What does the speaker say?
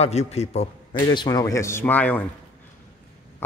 Love you people. Look at this one over here smiling.